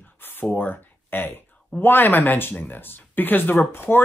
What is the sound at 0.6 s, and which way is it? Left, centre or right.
Speech, left.